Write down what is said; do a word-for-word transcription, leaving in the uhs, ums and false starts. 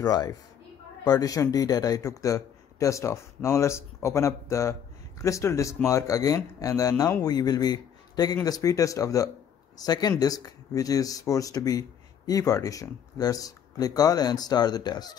Drive, partition D that I took the test of. Now let's open up the CrystalDiskMark again, and then now we will be taking the speed test of the second disk, which is supposed to be E partition. Let's click all and start the test.